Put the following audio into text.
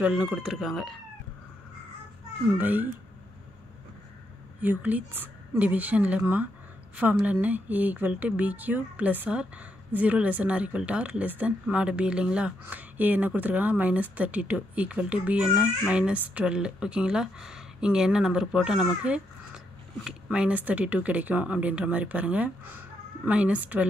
12னு கொடுத்துருக்காங்க. By Euclid's division lemma formula என்ன? A equal to BQ plus R 0 less than or equal to R less than mod B இல்லைங்களா? ஏ என்ன கொடுத்துருக்காங்க? -32 equal to B என்ன? -12. ஓகேங்களா? இங்கே என்ன நம்பர் போட்டால் நமக்கு -32 கிடைக்கும் அப்படின்ற மாதிரி பாருங்கள். -12.